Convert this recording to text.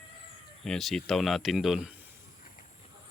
Ayan, sitaw natin doon.